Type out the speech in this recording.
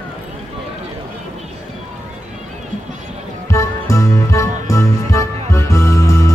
(no speech)